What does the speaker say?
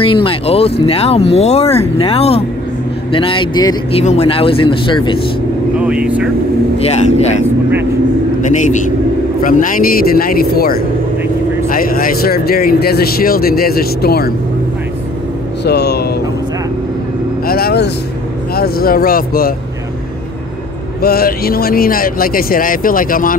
My oath now more now than I did even when I was in the service. Oh, you served? Yeah. Nice. What branch? The Navy. From 90 to 94. Thank you for your service. I served during Desert Shield and Desert Storm. Nice. So how was that? That was rough, but you know what I mean? Like I said, I feel like I'm